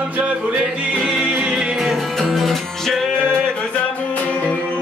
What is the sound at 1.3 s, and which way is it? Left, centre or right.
Music, centre.